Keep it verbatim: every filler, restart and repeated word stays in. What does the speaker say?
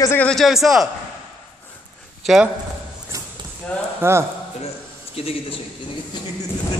Gəl, gəl, gəl, Vüsal. Gəl. Hə. Belə gedə gedə çək, gedə gedə.